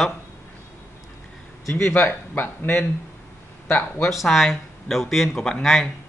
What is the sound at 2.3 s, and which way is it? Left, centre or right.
Speech, left.